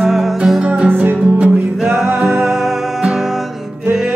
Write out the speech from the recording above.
Seguridad.